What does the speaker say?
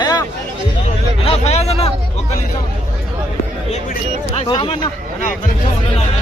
అన్నా, ఫయాజ్ అన్న, ఒక్క నిమిషం.